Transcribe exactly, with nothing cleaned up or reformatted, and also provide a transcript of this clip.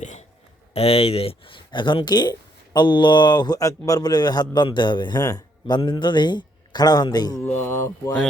এই যে এখন কি আল্লাহু আকবার বলে হাত বাঁধতে হবে। হ্যাঁ, বান্ধেন তো দেখি, খাড়া হন দেখি। আল্লাহু। হ্যাঁ।